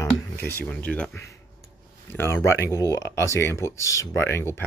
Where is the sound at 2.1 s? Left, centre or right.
Left.